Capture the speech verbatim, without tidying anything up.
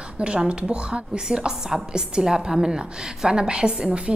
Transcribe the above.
نرجع نطبخها ويصير أصعب استلابها منا. فأنا بحس إنه في.